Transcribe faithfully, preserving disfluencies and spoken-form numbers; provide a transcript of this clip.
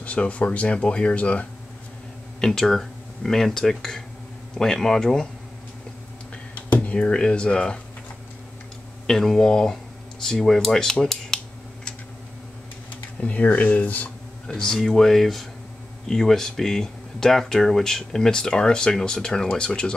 So for example, here's a Intermantic lamp module, and here is a in-wall Z-Wave light switch, and here is a Z-Wave U S B adapter which emits the R F signals to turn the light switches